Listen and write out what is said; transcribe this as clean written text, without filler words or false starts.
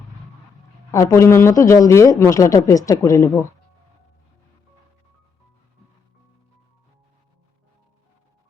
আর পরিমাণ মতো জল দিয়ে মশলাটা পেস্টটা করে নেব।